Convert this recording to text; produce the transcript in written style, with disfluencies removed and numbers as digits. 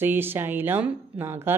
Srisailam,